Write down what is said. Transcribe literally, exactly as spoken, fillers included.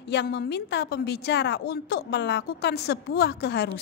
yang meminta pembicara untuk melakukan sebuah keharusan.